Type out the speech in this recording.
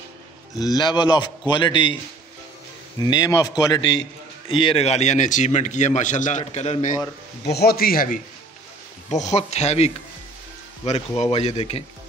Level of quality, name of quality, ये Regalia ने achievement की है माशाल्लाह। कलर में और बहुत ही हैवी, बहुत हैवी वर्क हुआ हुआ, ये देखें।